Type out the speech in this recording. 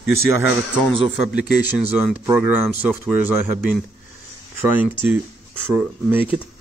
You see, I have tons of applications and programs, softwares I have been trying to make it.